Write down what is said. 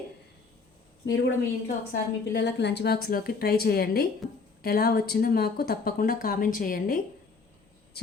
మీరు కూడా మీ ఇంట్లో ఒకసారి మీ పిల్లలకు లంచ్ బాక్స్లోకి ట్రై చేయండి. ఎలా వచ్చిందో మాకు తప్పకుండా కామెంట్ చేయండి.